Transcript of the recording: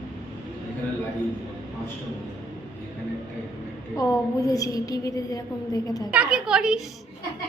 এখানে লাগিয়ে দিলাম পাঁচটা মতো, এখানে একটা, এখানে একটা। ও বুঝেছি, টিভিতে যেরকম দেখে থাকে। কাকে করিস?